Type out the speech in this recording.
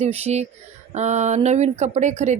दिवशी नवीन कपडे खरेदी.